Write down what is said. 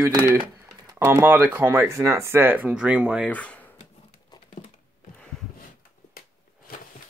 The Armada comics, and that's it from Dreamwave.